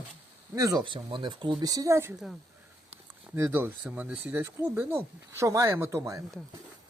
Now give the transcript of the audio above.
Не зовсім вони в клубі сидять. Не зовсім вони сидять в клубі. Ну, що маємо, то маємо.